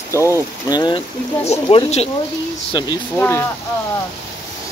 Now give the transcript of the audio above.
Dope, man. We got some Where did you? E40s. Some E40. Got,